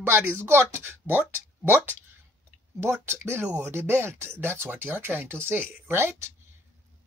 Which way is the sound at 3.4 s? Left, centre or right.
Right.